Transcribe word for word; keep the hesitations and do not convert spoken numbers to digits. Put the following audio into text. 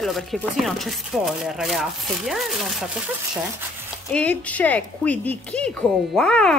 Perché così non c'è spoiler, ragazzi, eh? Non so cosa c'è. E c'è qui di Kiko, wow!